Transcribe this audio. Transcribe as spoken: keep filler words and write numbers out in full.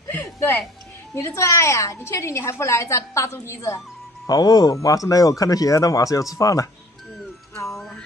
对，你的最爱呀！你确定你还不来咱大猪蹄子？好哦，马上来哦！看到钱，那马上要吃饭了。嗯，好。